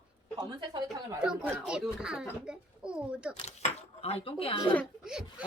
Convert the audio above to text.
검은색 설탕을 말하는 거야. 어두운색 설탕. 오, 아, 이 똥개야.